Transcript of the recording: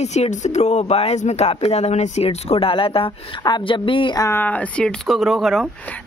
Seeds grow हो पाए। इसमें काफ़ी ज़्यादा मैंने सीड्स को डाला था। आप जब भी सीड्स को ग्रो करो।